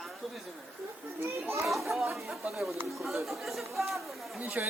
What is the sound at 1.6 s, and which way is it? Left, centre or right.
Speech, centre.